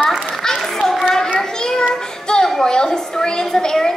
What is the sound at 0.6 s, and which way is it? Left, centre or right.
Clapping, centre.